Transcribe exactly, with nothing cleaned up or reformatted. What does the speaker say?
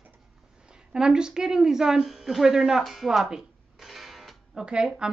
And I'm just getting these on to where they're not floppy. Okay, I'm